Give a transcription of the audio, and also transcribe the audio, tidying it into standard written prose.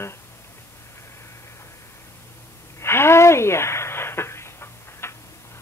Haya.